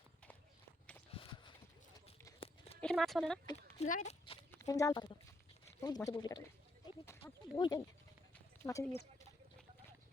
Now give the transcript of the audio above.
এখানে মাছ পাবে না, জাল পাতা তো ওই মাছের বুবলি কাটা, ওই দেখ মাছের ইয়ে।